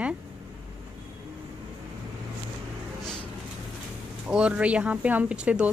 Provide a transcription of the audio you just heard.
और यहाँ पे हम पिछले 2